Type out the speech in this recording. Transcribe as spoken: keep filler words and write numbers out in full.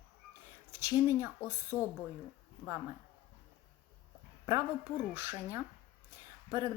Вчинення особою вами правопорушення.